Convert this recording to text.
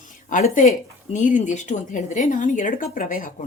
ಅಳತೆ ನೀರಿಂದ ಎಷ್ಟು ಅಂತ ಹೇಳಿದ್ರೆ, ನಾನು 2 ಕಪ್ ರವೆ ಹಾಕ್ಕೊಂಡು.